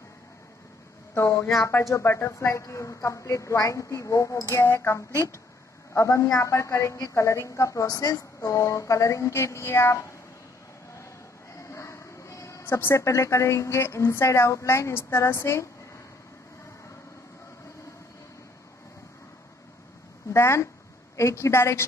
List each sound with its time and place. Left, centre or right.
1.1 s a woman's voice: left
11.5 s a sound: left
12.6 s a woman's voice: left
20.3 s a woman's voice: left